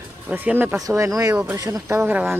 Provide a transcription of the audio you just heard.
Recién me pasó de nuevo, pero yo no estaba grabando.